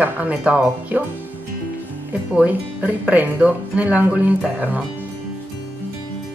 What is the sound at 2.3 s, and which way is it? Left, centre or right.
Speech, centre.